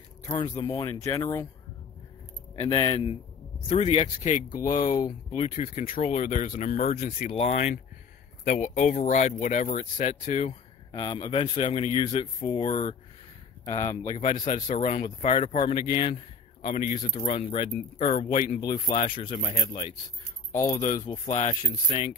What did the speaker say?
Turns them on in general. And then through the XKGlow Bluetooth controller, there's an emergency line that will override whatever it's set to. Eventually, I'm going to use it for, like if I decide to start running with the fire department again, I'm going to use it to run red and, or white and blue flashers in my headlights. All of those will flash in sync.